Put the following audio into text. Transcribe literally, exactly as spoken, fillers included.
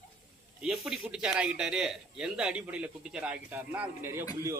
எப்படி குட்டிச்சார் ஆகிட்டாரு, எந்த அடிப்படையில் குட்டிச்சார் ஆகிட்டாருன்னா அதுக்கு நிறைய புள்ளி.